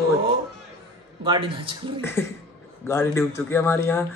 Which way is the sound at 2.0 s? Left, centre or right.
Centre.